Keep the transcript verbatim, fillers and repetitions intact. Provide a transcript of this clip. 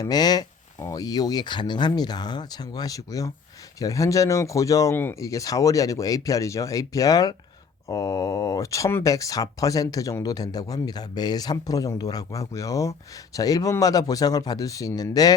때문에 어, 이용이 가능합니다. 참고하시고요. 자, 현재는 고정 이게 사월이 아니고 에이피알이죠. APR 어, 천백사 퍼센트 정도 된다고 합니다. 매일 삼 퍼센트 정도라고 하고요. 자, 일 분마다 보상을 받을 수 있는데.